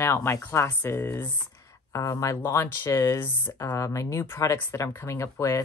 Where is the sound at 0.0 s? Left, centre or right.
Left.